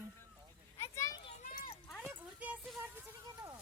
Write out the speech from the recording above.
আরে ঘুরতে আসছে, পিছনে কেন?